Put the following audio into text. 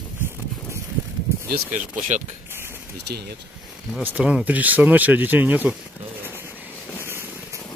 Детская же площадка. Детей нет. Да, странно, 3 часа ночи, а детей нету. Ну да.